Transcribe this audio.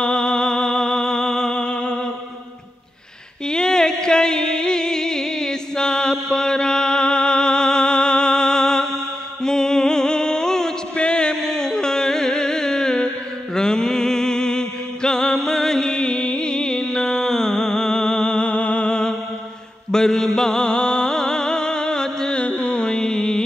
ये कैसा परा मुझ पे मुहर्रम का महीना, बर्बाद हुई।